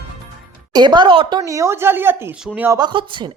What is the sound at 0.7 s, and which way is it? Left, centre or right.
Speech, right.